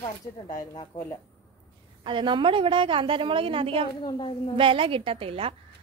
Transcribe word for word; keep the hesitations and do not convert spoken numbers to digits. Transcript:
പറിച്ചിട്ടുണ്ടായിരുന്നു ആ കൊല്ലം. അതെ, നമ്മുടെ ഇവിടെ കാന്താരിമുളകിനധികം വില കിട്ടത്തില്ല.